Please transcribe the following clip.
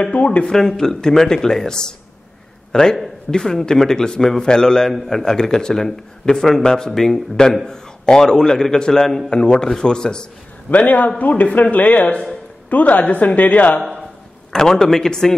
Two different thematic layers, right? Different thematic layers, maybe fallowland and agricultural land, different maps being done, or only agricultural land and water resources. When you have two different layers to the adjacent area, I want to make it